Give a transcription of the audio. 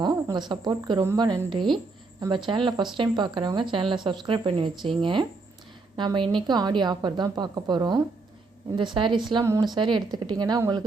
உங்கள் சப்போர்ட்க்கு ரொம்ப நன்றி. நம்ம சேனலை ஃபஸ்ட் டைம் பார்க்குறவங்க சேனலை சப்ஸ்கிரைப் பண்ணி வச்சிங்க. நாம் இன்றைக்கும் ஆடி ஆஃபர் தான் பார்க்க போகிறோம். இந்த சாரீஸ்லாம் 3 சாரீ எடுத்துக்கிட்டிங்கன்னா உங்களுக்கு.